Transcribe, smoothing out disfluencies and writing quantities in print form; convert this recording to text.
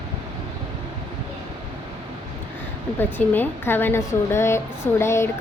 પછી મેં ખાવાના સોડા એડ.